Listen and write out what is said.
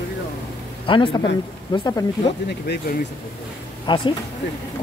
Ah, ¿no está permitido? No, tiene que pedir permiso, por favor. ¿Ah, sí? Sí.